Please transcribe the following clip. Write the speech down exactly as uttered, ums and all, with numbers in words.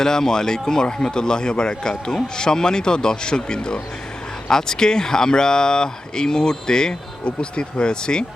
আসসালামু আলাইকুম রহমতুল্লাহ বারাকাতু। সম্মানিত দর্শকবৃন্দ, আজকে আমরা এই মুহূর্তে উপস্থিত হয়েছি।